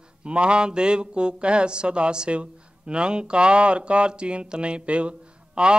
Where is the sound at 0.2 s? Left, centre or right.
Right.